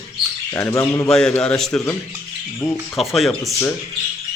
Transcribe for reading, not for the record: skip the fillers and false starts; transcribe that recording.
Yani ben bunu bayağı bir araştırdım. Bu kafa yapısı.